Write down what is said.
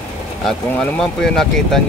At kung ano man po yung nakita.